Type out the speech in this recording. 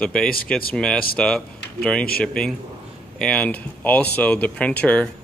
The base gets messed up during shipping, and also the printer